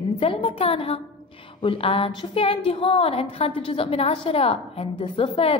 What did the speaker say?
تنزل مكانها. والآن شو في عندي هون عند خانة الجزء من 10؟ عندي صفر.